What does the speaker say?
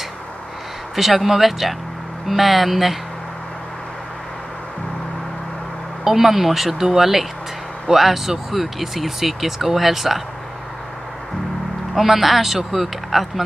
Försöka må bättre. Men om man mår så dåligt och är så sjuk i sin psykiska ohälsa. Om man är så sjuk att man